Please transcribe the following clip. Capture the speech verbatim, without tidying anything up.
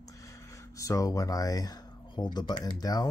So when I hold the button down,